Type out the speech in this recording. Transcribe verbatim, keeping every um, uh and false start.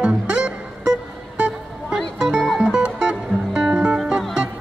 (no speech)